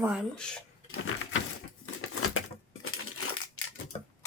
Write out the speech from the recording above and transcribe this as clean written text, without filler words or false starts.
Varmış.